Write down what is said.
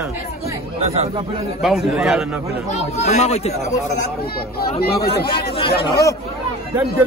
Baaxul. Yàlla noppi na. Man maa koy tëj. Man maa koy tëj.